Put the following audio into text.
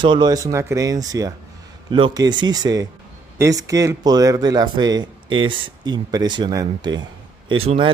Solo es una creencia. Lo que sí sé es que el poder de la fe es impresionante. Es una